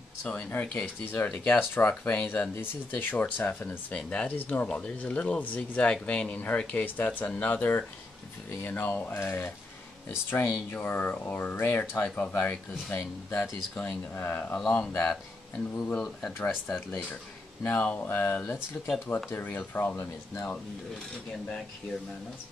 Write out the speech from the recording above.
So in her case, these are the gastroc veins, and this is the short saphenous vein. That is normal. There is a little zigzag vein in her case. That's another, you know, a strange or rare type of varicose vein that is going along that, and we will address that later. Now, let's look at what the real problem is. Now, again, back here, Manos.